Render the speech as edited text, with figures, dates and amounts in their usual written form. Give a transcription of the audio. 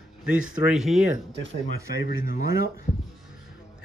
These three here, definitely my favorite in the lineup.